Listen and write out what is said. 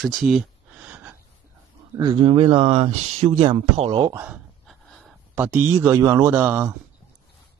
时期，日军为了修建炮楼，把第一个院落的。